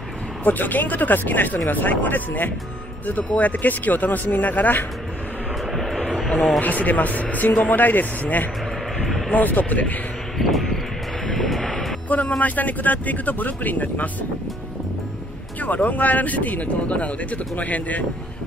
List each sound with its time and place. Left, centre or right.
0.4 s speech: left
5.7 s vehicle: centre
6.1 s speech: centre
6.6 s speech: left
10.3 s a sound: centre
11.2 s vehicle: centre
12.1 s speech: left
15.6 s speech: left